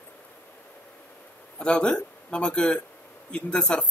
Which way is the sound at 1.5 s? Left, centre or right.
Centre.